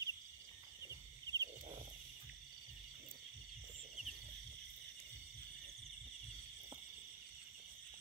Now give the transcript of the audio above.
(no speech)